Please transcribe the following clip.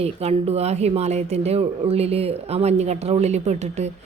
കണ്ടു ആ ഹിമാലയത്തിന്റെ ഉള്ളിൽ, ആ മഞ്ഞുകട്ടയുടെ ഉള്ളിൽ പെട്ടിട്ട്.